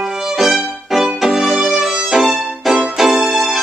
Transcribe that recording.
(no speech)